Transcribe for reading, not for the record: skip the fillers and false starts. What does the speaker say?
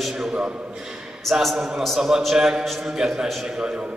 Joga. Zászlónkon a szabadság és függetlenség ragyog.